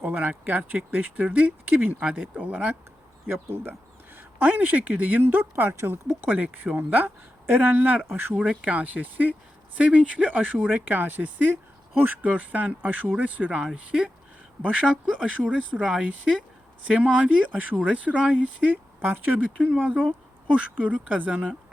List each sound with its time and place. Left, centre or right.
0.0 s speech: right
3.2 s speech: right
8.0 s speech: right
8.4 s speech: right
14.6 s speech: centre